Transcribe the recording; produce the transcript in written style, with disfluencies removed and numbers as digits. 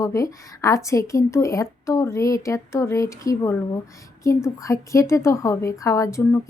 হবে, আছে, কিন্তু এত রেট, এত রেট কি বলবো। কিন্তু খেতে তো হবে, খাওয়ার জন্য।